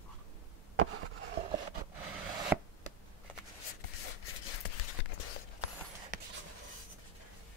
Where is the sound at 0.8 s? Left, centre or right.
Right.